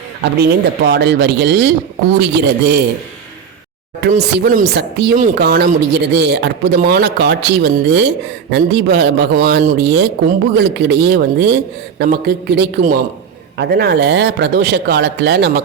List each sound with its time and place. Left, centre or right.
0.2 s a man's voice: right
4.0 s a man's voice: right